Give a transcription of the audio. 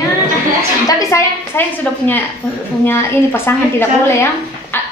Tapi sayang sudah punya ini pasangan, tidak boleh ya.